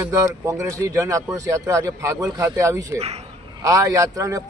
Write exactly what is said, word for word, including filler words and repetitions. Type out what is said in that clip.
અંદર કોંગ્રેસની જન આક્રોશ યાત્રા આજે ફાગવેલ ખાતે આવી છે. આ યાત્રાને.